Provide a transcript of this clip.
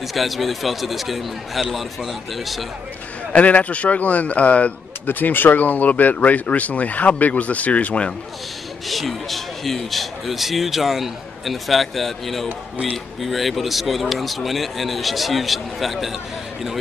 These guys really felt it this game and had a lot of fun out there. So. And then after struggling, the team struggling a little bit recently, how big was the series win? Huge, huge. It was huge in the fact that, you know, we were able to score the runs to win it, and it was just huge in the fact that, you know, we